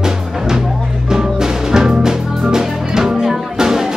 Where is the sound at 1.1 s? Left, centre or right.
Centre.